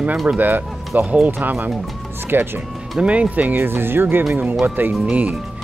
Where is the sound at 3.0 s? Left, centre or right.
Right.